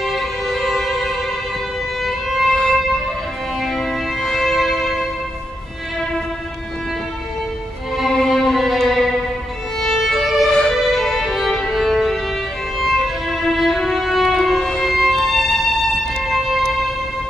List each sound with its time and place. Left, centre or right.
0.0 s music: centre
2.0 s violin: centre
2.5 s violin: left
3.6 s music: centre
4.5 s music: centre
8.1 s music: centre
9.8 s violin: centre
10.8 s music: centre
12.7 s violin: centre
14.6 s violin: centre
14.9 s music: centre